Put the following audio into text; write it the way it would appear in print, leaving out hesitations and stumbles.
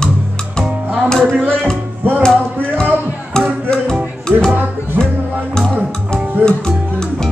I may be late, but I'll be up to date if I could sing like my sister Kate.